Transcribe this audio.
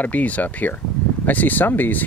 Of bees up here. I see some bees.